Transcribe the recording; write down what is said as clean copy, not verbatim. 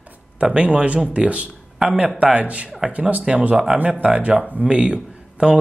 Está bem longe de um terço. A metade, aqui nós temos, ó, a metade, ó, meio. Então,